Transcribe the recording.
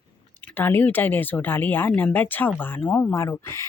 ဒါလေးကိုကြိုက်တယ်ဆိုဒါလေးကနံပါတ်6ပါနော်မတို့။